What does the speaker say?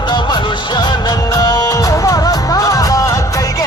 ಮನುಷ್ಯ ನನ್ನ ಕೈಗೆ.